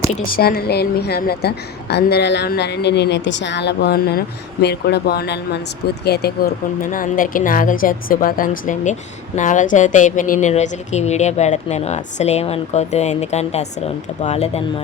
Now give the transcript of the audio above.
Channel. నేను మీ హేమలత. అందరు ఎలా ఉన్నారండి? నేనైతే చాలా బాగున్నాను. మీరు కూడా బాగుండాలని మనస్ఫూర్తిగా అయితే కోరుకుంటున్నాను. అందరికీ నాగుల చవితి శుభాకాంక్షలు అండి. నాగుల చవితి అయిపోయి ఇన్ని రోజులకి ఈ వీడియో పెడుతున్నాను. అస్సలు ఏమనుకోవద్దు, ఎందుకంటే అస్సలు ఒంట్లో బాగాలేదన్నమాట.